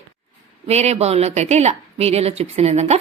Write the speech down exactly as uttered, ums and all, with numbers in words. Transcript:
వేరే బౌల్లోకి అయితే ఇలా వీడియోలో చూపిస్తున్న విధంగా.